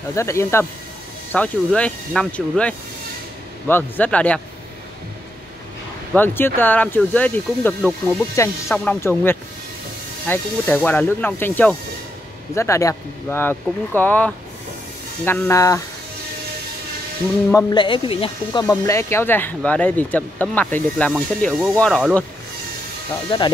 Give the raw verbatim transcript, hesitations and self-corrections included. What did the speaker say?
Rất là yên tâm. sáu triệu rưỡi, năm triệu rưỡi. Vâng, rất là đẹp. Vâng, chiếc năm triệu rưỡi thì cũng được đục một bức tranh song long chầu nguyệt, hay cũng có thể gọi là lưỡng long tranh châu, rất là đẹp. Và cũng có ngăn uh, mâm lễ quý vị nhé, cũng có mâm lễ kéo ra. Và đây thì chậm tấm mặt thì được làm bằng chất liệu gỗ gõ đỏ luôn. Đó, rất là đẹp.